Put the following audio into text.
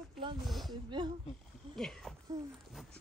Plein de c'est bien.